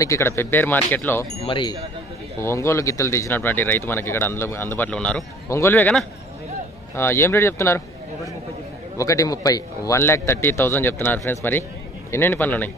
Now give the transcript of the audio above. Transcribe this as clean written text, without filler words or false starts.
ఇక్కడ పెబ్బేరు మార్కెట్లో మరి ఒంగోలు గిత్తలు తెచ్చినటువంటి రైతు మనకి ఇక్కడ అందుబాటులో ఉన్నారు. ఒంగోలువే కదా? ఏం రేటు చెప్తున్నారు? 1.30, 1,30,000 చెప్తున్నారు ఫ్రెండ్స్. మరి ఎన్నెన్ని పనులు ఉన్నాయి?